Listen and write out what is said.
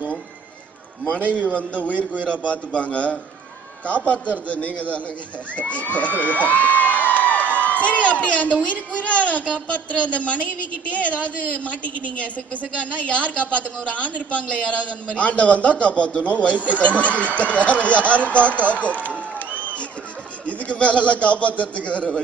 மனைவி வந்து உயிருக்கு உயிரா பார்த்துப்பாங்க, காப்பாத்துறது நீங்க தானேங்க. சரி, அப்படி அந்த உயிருக்கு உயிரா காப்பாத்துற அந்த மனைவி கிட்டே ஏதாவது மாட்டிக்கினீங்க சிக்கான்னா யார் காப்பாத்துங்க? ஒரு ஆண் இருப்பாங்களே யாராவது அந்த மாதிரி. ஆண்டவன் தான் காப்பாத்தணும், ஒய்ஃப் கிட்ட மாட்டிக்கிட்டா வேற யாருப்பா காப்பாத்தணும்? இதுக்கு மேல எல்லாம் காப்பாத்துறதுக்கு வேற வழி.